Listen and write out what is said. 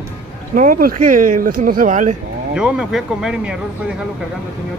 No, pues que eso no se vale. No. Yo me fui a comer y mi error fue dejarlo cargando, señor.